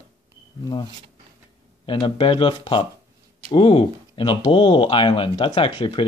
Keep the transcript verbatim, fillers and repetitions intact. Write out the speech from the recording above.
No. And a Bedless Pup. Ooh, and a Bull Island. That's actually pretty.